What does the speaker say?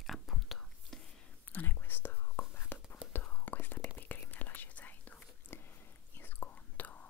Appunto, non è questo, ho comprato appunto questa BB cream della Shiseido in sconto.